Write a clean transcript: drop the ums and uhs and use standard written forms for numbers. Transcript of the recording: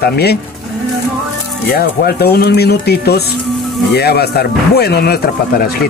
También ya falta unos minutitos, ya va a estar bueno nuestra patarashquita.